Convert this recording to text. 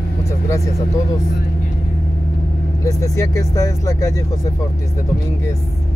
Muchas gracias a todos. Les decía que esta es la calle Josefa Ortiz de Domínguez.